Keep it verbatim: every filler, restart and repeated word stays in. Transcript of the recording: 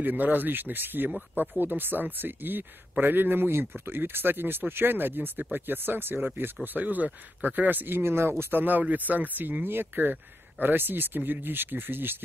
На различных схемах по обходам санкций и параллельному импорту. И ведь, кстати, не случайно одиннадцатый пакет санкций Европейского Союза как раз именно устанавливает санкции не к российским юридическим и физическим.